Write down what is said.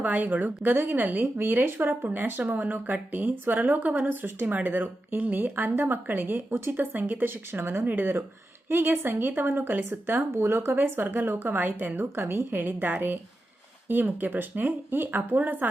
ವಾಯುಗಳು ಗದುಗಿನಲ್ಲಿ ವೀರೇಶ್ವರ ಪುಣ್ಯಾಶ್ರಮವನ್ನು ಕಟ್ಟಿ ಸ್ವರಲೋಕವನ್ನು ಸೃಷ್ಟಿ ಮಾಡಿದರು. ಇಲ್ಲಿ ಅಂಧ ಮಕ್ಕಳಿಗೆ ಉಚಿತ ಸಂಗೀತ ಶಿಕ್ಷಣವನ್ನು ನೀಡಿದರು. ಹೀಗೆ ಸಂಗೀತವನ್ನು ಕಲಿಸುತ್ತಾ ಭೂಲೋಕವೇ ಸ್ವರ್ಗಲೋಕವಾಯಿತೆಂದು ಕವಿ ಹೇಳಿದ್ದಾರೆ. ಈ ಮುಖ್ಯ ಪ್ರಶ್ನೆ, ಈ ಅಪೂರ್ಣ.